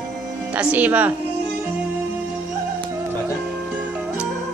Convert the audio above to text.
Taas iba.